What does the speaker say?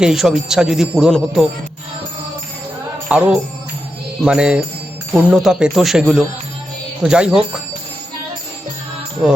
এইসব ইচ্ছা যদি পূরণ হতো, আরও মানে পূর্ণতা পেত সেগুলো। তো যাই হোক, তো।